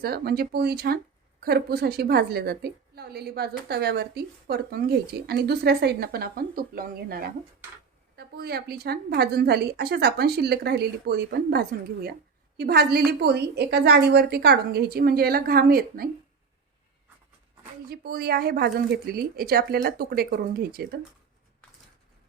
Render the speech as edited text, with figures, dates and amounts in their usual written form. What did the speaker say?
म्हणजे पोळी छान खरपूस अशी भाजली जाते. लावलेली बाजू तव्यावरती परतून घ्यायची आणि दुसऱ्या साईडनं पण आपण तूप लावून घेणार आहोत. आता पोळी आपली छान भाजून झाली. अशाच आपण शिल्लक राहिलेली पोळी पण भाजून घेऊया. ही भाजलेली पोळी एका जाळीवरती काढून घ्यायची, म्हणजे याला घाम येत नाही. ही जी पोळी आहे भाजून घेतलेली, याचे आपल्याला तुकडे करून घ्यायचे. तर.